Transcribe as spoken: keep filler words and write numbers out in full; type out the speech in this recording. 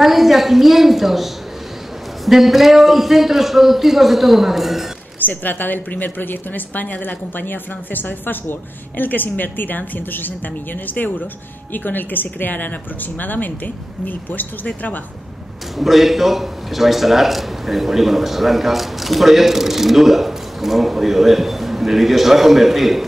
Yacimientos de empleo y centros productivos de todo Madrid. Se trata del primer proyecto en España de la compañía francesa de Fastweb, en el que se invertirán ciento sesenta millones de euros y con el que se crearán aproximadamente mil puestos de trabajo. Un proyecto que se va a instalar en el polígono Casablanca, un proyecto que sin duda, como hemos podido ver en el vídeo, se va a convertir